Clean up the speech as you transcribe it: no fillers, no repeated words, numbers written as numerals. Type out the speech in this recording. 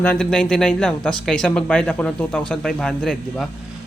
199 lang. Tapos kaysa magbayad ako ng 2,500, di ba?